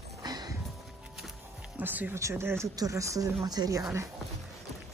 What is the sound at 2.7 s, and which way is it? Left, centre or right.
Speech, right.